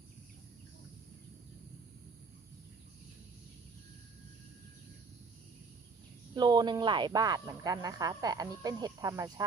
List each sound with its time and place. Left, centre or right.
6.3 s speech: centre